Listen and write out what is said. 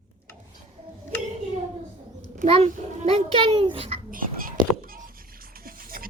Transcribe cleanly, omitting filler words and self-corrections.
Ben kendim.